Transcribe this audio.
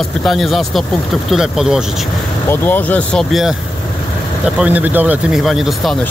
Pytanie za 100 punktów, które podłożyć? Podłożę sobie, te powinny być dobre, tymi chyba nie dostanę.